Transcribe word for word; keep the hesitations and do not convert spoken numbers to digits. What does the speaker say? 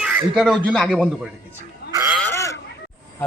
এইটার ওর জন্য আগে বন্ধ করে রেখেছি।